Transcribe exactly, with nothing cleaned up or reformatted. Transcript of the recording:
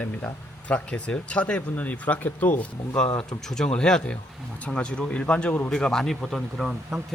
됩니다. 브라켓을, 차대에 붙는 이 브라켓도 뭔가 좀 조정을 해야 돼요. 마찬가지로 일반적으로 우리가 많이 보던 그런 형태.